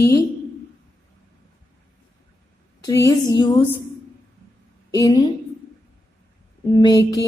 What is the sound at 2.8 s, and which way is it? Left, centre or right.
Speech, centre.